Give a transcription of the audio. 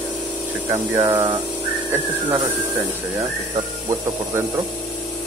Se cambia, esta es una resistencia, ¿ya? Que está puesto por dentro.